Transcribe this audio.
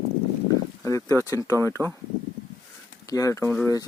আর দেখতে পাচ্ছেন টমেটো, কী হারে টমেটো রয়েছে।